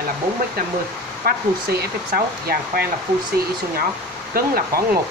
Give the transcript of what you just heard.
Là 4,50 m, phát Fuji FF6, dàn khoan là Fuji ISO nhỏ, cứng là khoảng 1.